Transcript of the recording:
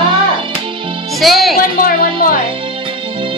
Sing. One more, one more.